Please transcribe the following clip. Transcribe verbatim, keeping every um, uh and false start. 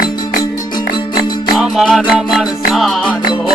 আমার আমার সারো।